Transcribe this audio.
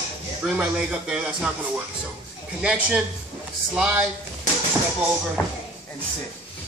Bring my leg up there, that's not gonna work. So connection, slide, step over, and sit.